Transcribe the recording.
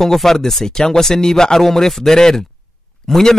Congo FARDC cyangwa se niba ari uwo muri FDLR.